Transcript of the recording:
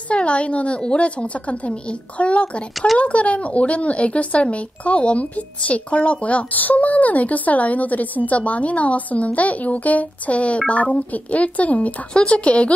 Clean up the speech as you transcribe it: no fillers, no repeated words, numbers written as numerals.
애교살 라이너는 올해 정착한 템이 이 컬러그램. 컬러그램 올인원 애교살 메이커 원피치 컬러고요. 수많은 애교살 라이너들이 진짜 많이 나왔었는데 이게 제 마롱픽 1등입니다. 솔직히 애교